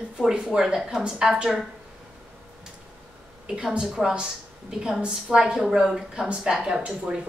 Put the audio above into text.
44 that comes after it comes across, becomes Flag Hill Road, comes back out to 44.